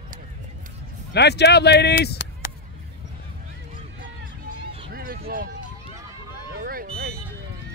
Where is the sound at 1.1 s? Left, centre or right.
Left.